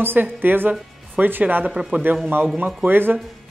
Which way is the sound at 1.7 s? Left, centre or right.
Centre.